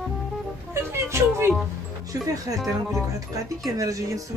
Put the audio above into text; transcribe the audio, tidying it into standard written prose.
تشوفي شوفي خالتي، أنا نقول لك واحد القضية، أنا راه جاية.